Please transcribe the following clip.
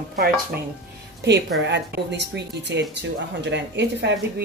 Parchment paper. At oven is preheated to 185 degrees.